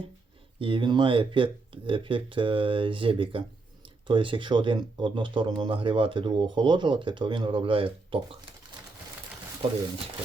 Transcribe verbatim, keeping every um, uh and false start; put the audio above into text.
І він має ефект, ефект е, Зебіка. Тобто, якщо один, одну сторону нагрівати, другу охолоджувати, то він виробляє ток. Подивимося.